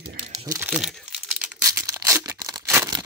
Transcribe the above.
So quick.